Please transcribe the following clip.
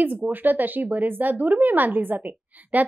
हीच गोष्ट तशी बरेचदा दुर्मिळ मानली जाते. त्यात.